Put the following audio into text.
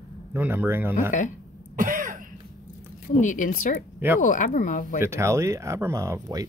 No numbering on that. Okay. Neat insert. Yep. Oh, Abramov white. Vitaly Abramov white.